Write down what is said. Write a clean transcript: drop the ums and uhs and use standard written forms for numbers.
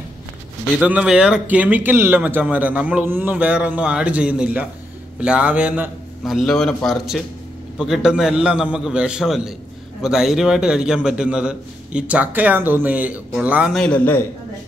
ഇതൊന്നും വേറെ കെമിക്കലില്ല മച്ചാന്മാരെ, നമ്മളൊന്നും വേറെ ഒന്നും ആഡ് ചെയ്യുന്നില്ല. പ്ലാവേന്ന് നല്ലപോലെ പറിച്ച് ഇപ്പോൾ കിട്ടുന്ന എല്ലാം നമുക്ക് വിഷമല്ലേ. അപ്പോൾ ധൈര്യമായിട്ട് കഴിക്കാൻ പറ്റുന്നത് ഈ ചക്കയാന്ന് തോന്നുന്നു, കൊള്ളാന്നയിലല്ലേ.